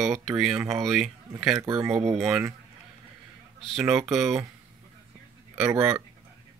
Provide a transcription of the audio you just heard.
3M Holley, Mechanicwear Mobile 1, Sunoco, Edelbrock.